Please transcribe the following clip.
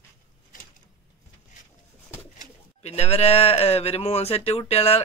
പിന്നെ ഇവര് 3 സെറ്റ് കുട്ടികളെ.